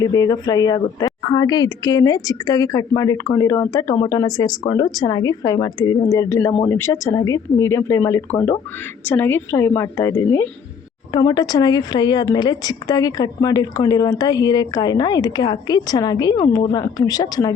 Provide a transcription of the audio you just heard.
ಬೇಗ ಫ್ರೈ ಆಗುತ್ತೆ. ಹಾಗೆ ಇದಕ್ಕೇನೆ ಚಿಕ್ಕದಾಗಿ ಕಟ್ ಮಾಡಿ ಇಟ್ಕೊಂಡಿರುವಂಥ ಟೊಮೊಟೊನ ಸೇರಿಸ್ಕೊಂಡು ಚೆನ್ನಾಗಿ ಫ್ರೈ ಮಾಡ್ತಿದ್ದೀನಿ. ಒಂದು 2ರಿಂದ 3 ನಿಮಿಷ ಚೆನ್ನಾಗಿ ಮೀಡಿಯಮ್ ಫ್ಲೇಮಲ್ಲಿ ಇಟ್ಕೊಂಡು ಚೆನ್ನಾಗಿ ಫ್ರೈ ಮಾಡ್ತಾಯಿದ್ದೀನಿ. ಟೊಮೊಟೊ ಚೆನ್ನಾಗಿ ಫ್ರೈ ಆದಮೇಲೆ ಚಿಕ್ಕದಾಗಿ ಕಟ್ ಮಾಡಿ ಇಟ್ಕೊಂಡಿರುವಂಥ ಹೀರೆಕಾಯಿನ ಇದಕ್ಕೆ ಹಾಕಿ ಚೆನ್ನಾಗಿ ಒಂದು 3-4 ನಿಮಿಷ ಚೆನ್ನಾಗಿ.